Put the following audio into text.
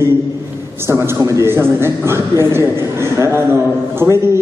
下町コメディ映画ね。いや違う違う、コメディ。